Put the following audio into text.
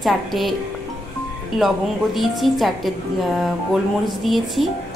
4টে লবঙ্গ দিয়েছি, 4টে গোলমরিচ দিয়েছি।